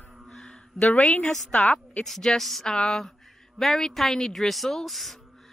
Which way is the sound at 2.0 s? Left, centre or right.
Centre.